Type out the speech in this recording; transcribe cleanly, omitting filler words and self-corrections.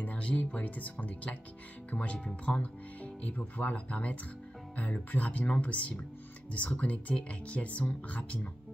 D'énergie, pour éviter de se prendre des claques que moi j'ai pu me prendre et pour pouvoir leur permettre le plus rapidement possible de se reconnecter à qui elles sont rapidement.